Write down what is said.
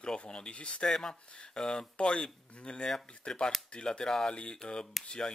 Microfono di sistema. Poi nelle altre parti laterali, sia.